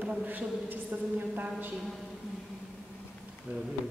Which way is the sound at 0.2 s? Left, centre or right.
Right.